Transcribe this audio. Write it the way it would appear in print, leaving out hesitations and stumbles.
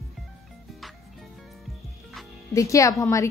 देखिए अब हमारी